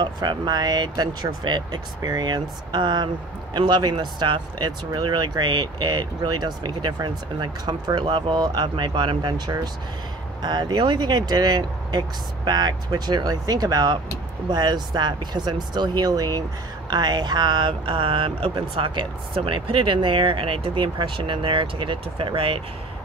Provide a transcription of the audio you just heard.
From my DentureFit experience. I'm loving this stuff. It's really, really great. It really does make a difference in the comfort level of my bottom dentures. The only thing I didn't expect, which I didn't really think about, was that because I'm still healing, I have open sockets. So when I put it in there and I did the impression in there to get it to fit right,